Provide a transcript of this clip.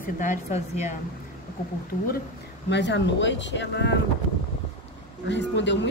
Cidade fazer a acupuntura, mas à noite ela respondeu muito.